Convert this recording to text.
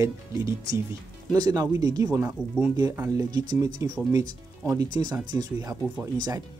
Lady TV. You know say now we dey give una ogbonge and legitimate informate on the things and things wey happen for inside.